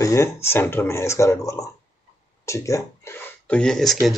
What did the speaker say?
ये सेंटर में है इसका रेड वाला, ठीक है। तो ये इसके।